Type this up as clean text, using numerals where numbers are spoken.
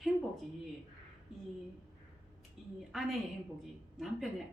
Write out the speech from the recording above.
행복이 이 아내의 행복이 남편의.